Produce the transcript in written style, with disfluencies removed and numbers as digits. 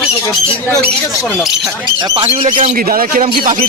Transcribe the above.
পাখিগুলো কিরম কি দাদা, কিরম কি পাখি?